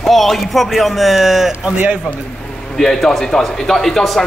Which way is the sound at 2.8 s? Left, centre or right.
Centre.